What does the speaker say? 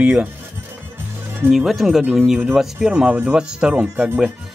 Ее не в этом году, не в 21-м, а в 22-м, как бы.